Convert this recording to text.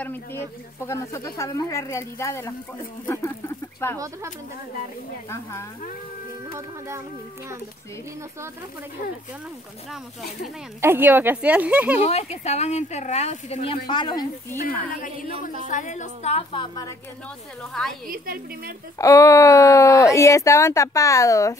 Permitir, porque nosotros sabemos la realidad de las cosas. Nosotros aprendemos la realidad. Ajá. Y nosotros andábamos limpiando. Sí. Y nosotros por equivocación nos encontramos. La gallina ya no estaba. ¿Equivocación? No, es que estaban enterrados y tenían palos encima. La gallina cuando sale los tapa para que no se los halle. Aquí está el primer tesoro. Oh, y estaban tapados.